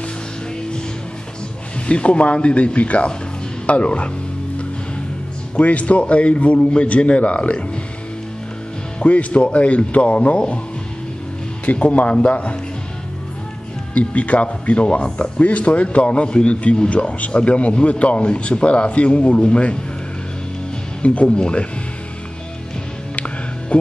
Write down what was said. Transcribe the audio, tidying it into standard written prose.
I comandi dei pick up. Allora, questo è il volume generale, questo è il tono che comanda il pick up P90, questo è il tono per il TV Jones. Abbiamo due toni separati e un volume in comune.